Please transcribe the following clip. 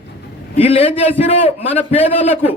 వీళ్ళు ఏం చేసిరు? మన పేదోళ్లకు.